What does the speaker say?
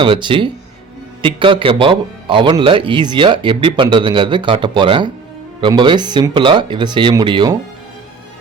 வச்சு டிக்கா கெபாப் அவனில் ஈஸியாக எப்படி பண்ணுறதுங்கிறது காட்ட போகிறேன். ரொம்பவே சிம்பிளாக இதை செய்ய முடியும்.